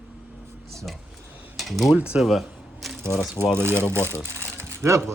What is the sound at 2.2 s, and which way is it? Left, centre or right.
Speech, centre.